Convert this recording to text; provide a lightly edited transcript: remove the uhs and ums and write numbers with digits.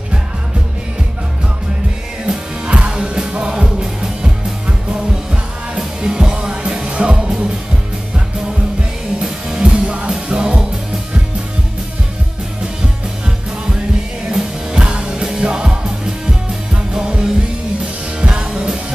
Can't believe I'm coming in out of the cold. I'm gonna buy before I get sold. I'm gonna make you want sold. I'm coming in out of the dark. I'm gonna reach out of the